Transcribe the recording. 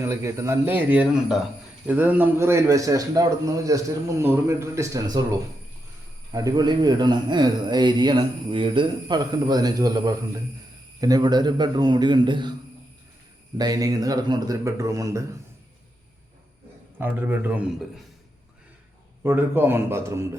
ആയിട്ട് നല്ല ഏരിയയിലാണ് കേട്ടോ. ഇത് നമുക്ക് റെയിൽവേ സ്റ്റേഷന്റെ അവിടെ നിന്ന് ജസ്റ്റ് ഒരു 300 മീറ്റർ ഡിസ്റ്റൻസ് ഉള്ളൂ. അടിപൊളി വീടാണ്, ഏരിയയാണ്. വീട് പഴക്കമുണ്ട്, 15 കൊല്ലം പഴക്കമുണ്ട്. പിന്നെ ഇവിടെ ഒരു ബെഡ്റൂം കൂടി ഉണ്ട്. ഡൈനിങ്ങിൽ നിന്ന് കിടക്കുന്നിടത്തൊരു ബെഡ്റൂമുണ്ട്. അവിടെ ഒരു ബെഡ്റൂമുണ്ട്. ഇവിടെ ഒരു കോമൺ ബാത്റൂം ഉണ്ട്.